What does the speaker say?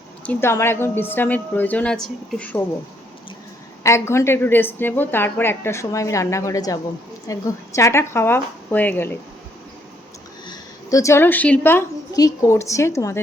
কিন্তু আমার এখন বিশ্রামের প্রয়োজন আছে, একটু শোবো, 1 ঘন্টা একটু রেস্ট নেব, তারপর একটা সময় আমি রান্নাঘরে যাব, চাটা খাওয়া হয়ে গেলে। তো চলো শিল্পা কি করছে তোমাদের।